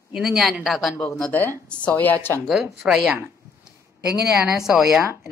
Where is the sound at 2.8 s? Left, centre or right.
Centre.